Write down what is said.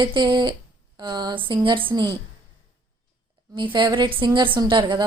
అయితే సింగర్స్ని, మీ favourite singers ఉంటారు కదా.